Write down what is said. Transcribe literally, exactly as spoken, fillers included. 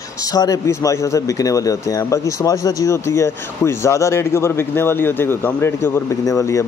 सारे पीस माशाल्लाह से बिकने वाले होते हैं। बाकी इस्तेमाल शुदा चीज़ होती है, कोई ज़्यादा रेट के ऊपर बिकने वाली होती है, कोई कम रेट के ऊपर बिकने वाली है।